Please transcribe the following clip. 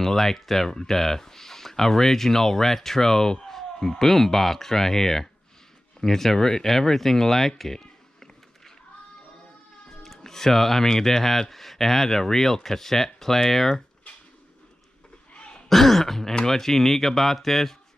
Like the original retro boombox right here. It's everything like it. So, I mean, it had a real cassette player. And what's unique about this?